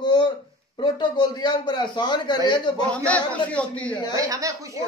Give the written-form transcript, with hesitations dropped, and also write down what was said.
को प्रोटोकॉल दिया, उन पर एहसान करे जो हमें खुशी होती है। भाई, हमें खुशी।